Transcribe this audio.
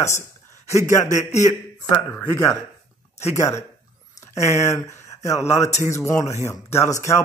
He got that it factor. He got it. He got it. And a lot of teams wanted him. Dallas Cowboys.